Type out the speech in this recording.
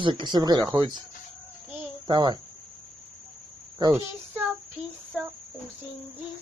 სიმღერა ხო იცი? კი. დავაი. გავ. ფისო ფისო უსინდი.